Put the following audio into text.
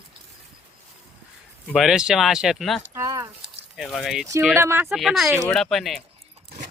बरेचसे मासे आहेत ना. हा. हे बघा इतके. शिवडा मासा पण आहे. एक शिवडा पण आहे.